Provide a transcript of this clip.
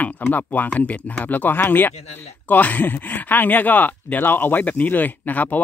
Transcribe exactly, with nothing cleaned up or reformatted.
สำหรับวางคันเบ็ดนะครับ แล้วก็ห้างเนี้ย ก็ ห้างเนี้ยก็เดี๋ยวเราเอาไว้แบบนี้เลยนะครับเพราะ